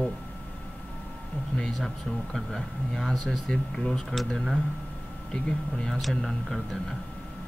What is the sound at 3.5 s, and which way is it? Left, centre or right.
Speech, centre.